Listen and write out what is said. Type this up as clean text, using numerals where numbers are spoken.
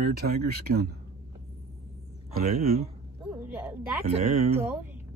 Rare tiger skin. Hello. Ooh, that's Hello. A gold.